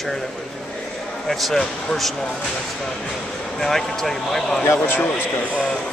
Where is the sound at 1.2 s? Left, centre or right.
Centre.